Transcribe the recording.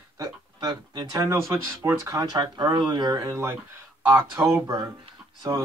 The Nintendo Switch Sports contract earlier in like October. So.